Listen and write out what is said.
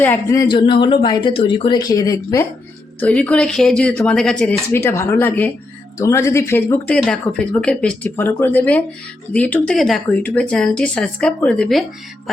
একদিনের জন্য হলো বাড়িতে তৈরি করে খেয়ে দেখবে। তৈরি করে খেয়ে যদি তোমাদের কাছে রেসিপিটা ভালো লাগে, তোমরা যদি ফেসবুক থেকে দেখো ফেসবুকের পেজটি ফলো করে দেবে, যদি ইউটিউব থেকে দেখো ইউটিউবের চ্যানেলটি সাবস্ক্রাইব করে দেবে।